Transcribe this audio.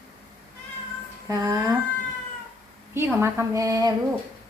ครับ พี่เขามาทำแอร์ลูก